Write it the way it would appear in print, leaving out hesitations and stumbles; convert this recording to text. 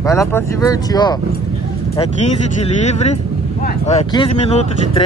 Vai lá pra se divertir, ó. É 15 de livre, é 15 minutos de treino.